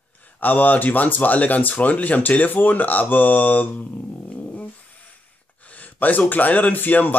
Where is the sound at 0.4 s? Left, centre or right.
Left.